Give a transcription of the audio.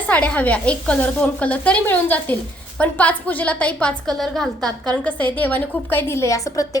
साड्या हव्या, एक कलर दोन कलर तरी मिळून जातील, पण पाच पूजेला ताई पाच कलर घालतात, कारण कसं आहे, देवाने खूप काही दिलंय असं प्रत्येक.